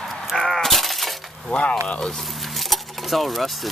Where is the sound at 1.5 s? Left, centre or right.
Centre.